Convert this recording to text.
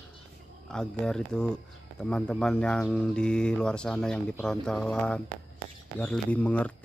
Agar itu teman-teman yang di luar sana, yang di perantauan, biar lebih mengerti.